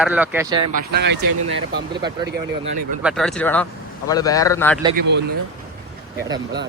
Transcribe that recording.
വേറെ ലൊക്കേഷൻ. ഭക്ഷണം കഴിച്ച് കഴിഞ്ഞ് നേരെ പമ്പിൽ പെട്രോൾ അടിക്കാൻ വേണ്ടി വന്നതാണ്. ഇവിടുന്ന് പെട്രോൾ അടിച്ചിട്ട് വേണം നമ്മൾ വേറൊരു നാട്ടിലേക്ക് പോകുന്നത്. എടാ, നമ്മളെ.